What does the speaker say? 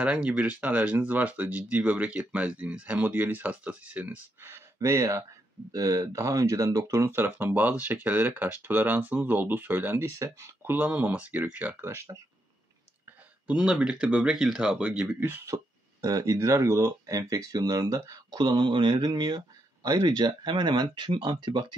Herhangi birisine alerjiniz varsa, ciddi böbrek yetmezliğiniz, hemodiyaliz hastasıysanız veya daha önceden doktorunuz tarafından bazı şekerlere karşı toleransınız olduğu söylendiyse kullanılmaması gerekiyor arkadaşlar. Bununla birlikte böbrek iltihabı gibi üst idrar yolu enfeksiyonlarında kullanımı önerilmiyor. Ayrıca hemen hemen tüm antibakteriyel